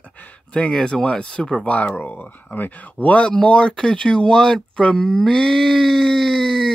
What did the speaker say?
Thing is, it went super viral. I mean, what more could you want from me?